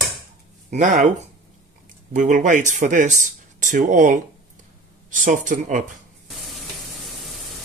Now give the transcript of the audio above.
Now we will wait for this to all soften up.